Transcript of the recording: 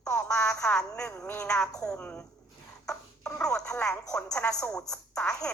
ต่อมาค่ะ 1 มีนาคม ตำรวจแถลงผลชนะสูตรสาเหตุ